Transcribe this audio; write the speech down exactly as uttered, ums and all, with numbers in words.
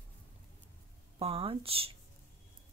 पाँच।